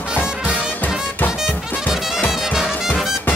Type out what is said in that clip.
(no speech)